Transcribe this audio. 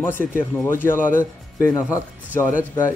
İnformasiya texnologiyaları, beynəlxalq ticarət və